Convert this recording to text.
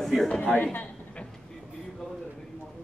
Fear. Did you cover the revenue model?